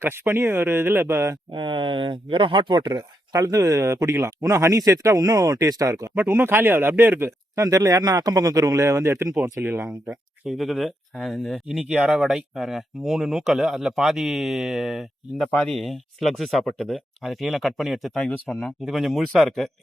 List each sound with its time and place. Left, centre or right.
0.0 s speech: right
2.6 s speech: right
6.2 s speech: right
7.5 s speech: right
9.3 s speech: right
10.1 s speech: centre
11.8 s speech: centre
12.2 s speech: centre